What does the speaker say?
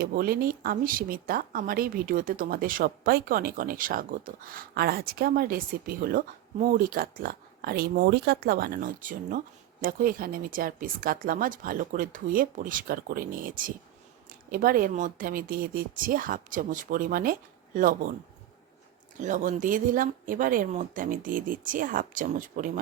বলে নিই, আমি সীমিতা। আমার এই ভিডিওতে তোমাদের সবাইকে অনেক অনেক স্বাগত। আর আজকে আমার রেসিপি হলো মৌরি কাতলা। আর এই মৌরি কাতলা বানানোর জন্য দেখো এখানে আমি 4 পিস কাতলা মাছ ভালো করে ধুয়ে পরিষ্কার করে নিয়েছি। এবার এর মধ্যে আমি দিয়ে দিচ্ছি হাফ চামচ পরিমাণে লবণ। লবণ দিয়ে দিলাম। এবার এর মধ্যে আমি দিয়ে দিচ্ছি হাফ চামচ পরিমাণে।